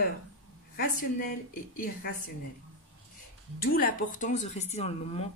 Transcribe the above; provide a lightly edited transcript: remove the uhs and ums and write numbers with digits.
Rationnelle et irrationnelle. D'où l'importance de rester dans le moment.